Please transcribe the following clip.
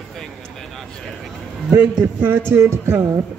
Bring the fattened calf.